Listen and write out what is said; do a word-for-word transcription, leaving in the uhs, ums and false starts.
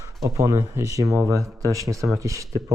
Opony zimowe też nie są jakieś typowe.